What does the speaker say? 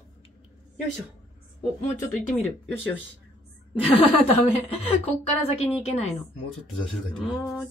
よいしょ。お、もうちょっと行ってみる。よしよし。ダメ。こっから先に行けないの。もうちょっとじゃあ静かに行ってみる。もう。